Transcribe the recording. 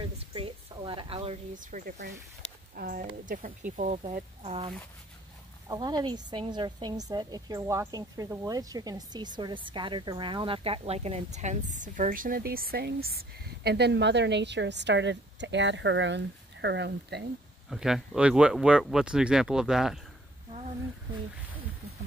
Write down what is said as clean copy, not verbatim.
This creates a lot of allergies for different people, but a lot of these things are things that if you're walking through the woods, you're going to see sort of scattered around. I've got like an intense version of these things, and then Mother Nature has started to add her own thing. Okay, like what's an example of that? Well, let me see. You can come